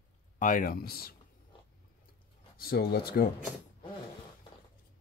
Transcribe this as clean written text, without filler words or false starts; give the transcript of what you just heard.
items. So let's go.